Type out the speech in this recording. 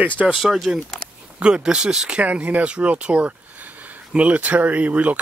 Hey, Staff Sergeant Good. This is Ken Ginez Realtor, military relocation.